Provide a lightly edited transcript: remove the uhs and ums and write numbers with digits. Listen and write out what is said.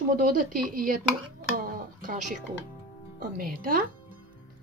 Ćemo dodati jednu kašiku meda.